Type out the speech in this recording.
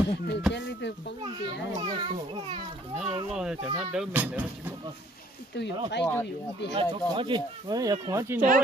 Nó lo cho nó đỡ mẹ nữa chỉ một. Tôi hiểu cái tôi hiểu. Không gì, không gì.